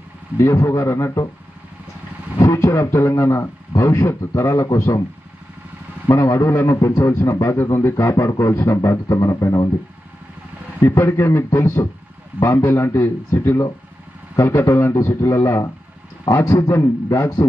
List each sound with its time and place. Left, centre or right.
0.4 s a man's voice: left
2.3 s a man's voice: left
6.0 s a man's voice: left
9.1 s a man's voice: left
10.8 s a man's voice: left
15.0 s a man's voice: left
16.3 s a man's voice: left
16.7 s a man's voice: left